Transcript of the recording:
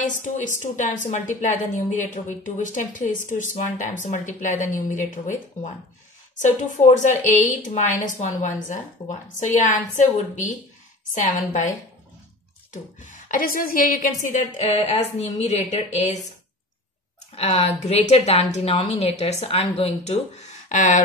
Is 2, it's 2 times, so multiply the numerator with 2, which time 2 is 2, it's 1 time, so multiply the numerator with 1. So 2 4s are 8 minus 1 1s are 1. So your answer would be 7 by 2. I just here you can see that as numerator is greater than denominator, so I'm going to